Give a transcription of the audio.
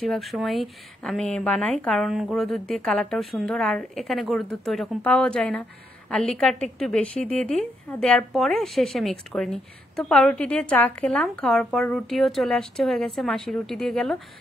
বেশিরভাগ সময়ই আমি বানাই, কারণ গুঁড়ো দুধ দিয়ে কালারটাও সুন্দর, আর এখানে গরুর দুধ তো ওইরকম পাওয়া যায় না। আর লিকারটা একটু বেশি দিয়ে দিই, দেওয়ার পরে শেষে মিক্সড করে নিই। তো পাউরুটি দিয়ে চা খেলাম, খাওয়ার পর রুটিও চলে আসছে, হয়ে গেছে, মাসি রুটি দিয়ে গেল।